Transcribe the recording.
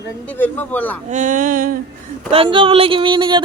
ரெண்டு பேருமே போடலாம். தங்க பிள்ளைக்கு மீன்.